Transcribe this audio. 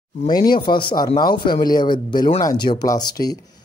Many of us are now familiar with balloon angioplasty.